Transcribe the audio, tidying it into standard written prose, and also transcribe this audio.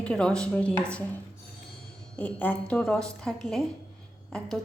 রস বেরিয়েছে। এই এত রস থাকলে এত।